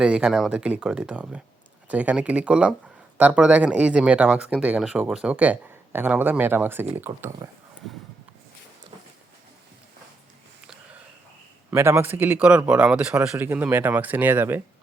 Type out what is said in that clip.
এখানে আমাদের ক্লিক করে দিতে হবে। আচ্ছা, এখানে ক্লিক করলাম, তারপরে দেখেন এই যে মেটামাস্ক কিন্তু এখানে শো করছে। ওকে, এখন আমাদের মেটামাস্কে ক্লিক করতে হবে। মেটামাস্কে ক্লিক করার পর আমাদের সরাসরি কিন্তু মেটামাস্কে নিয়ে যাবে।